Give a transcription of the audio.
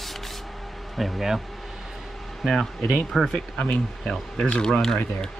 There we go. Now, it ain't perfect. I mean, hell, there's a run right there.